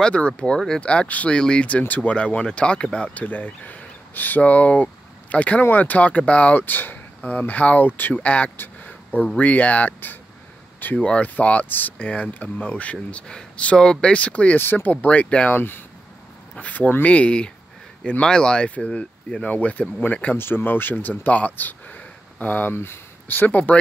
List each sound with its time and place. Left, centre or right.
0.0 s speech: centre
8.5 s a sound: left
9.4 s speech: left
15.5 s speech: left
16.5 s a sound: left
17.0 s speech: left
20.3 s speech: left